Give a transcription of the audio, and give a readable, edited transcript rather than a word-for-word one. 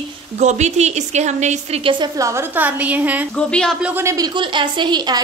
गोभी थी, इसके हमने इस तरीके से फ्लावर उतार लिए हैं। गोभी आप लोगों ने बिल्कुल ऐसे ही ऐड